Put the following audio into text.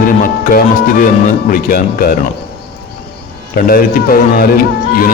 ഇതിനെ മക്ക മസ്ജിദ് എന്ന് വിളിക്കാൻ കാരണം. 2014-ൽ.